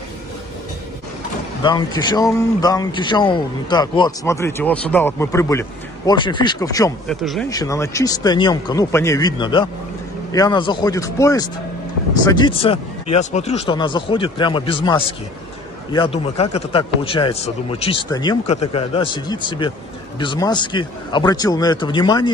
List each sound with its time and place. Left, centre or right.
1.6 s a man's voice: centre